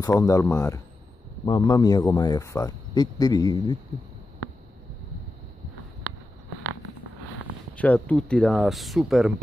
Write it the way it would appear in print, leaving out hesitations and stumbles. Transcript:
Fondo al mare. Mamma mia, come hai a fare. Ciao a tutti da Super.